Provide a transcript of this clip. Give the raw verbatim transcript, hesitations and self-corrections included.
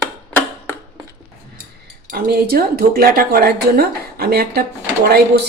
আমি এই যে ধোকলাটা করার জন্য আমি একটা কড়াই বসিয়ে।